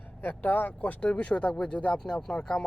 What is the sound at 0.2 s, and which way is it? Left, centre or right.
Speech, left.